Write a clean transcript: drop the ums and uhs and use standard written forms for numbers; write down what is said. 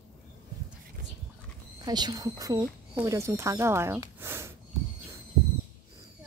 가쇼모쿠 오히려 좀 다가와요.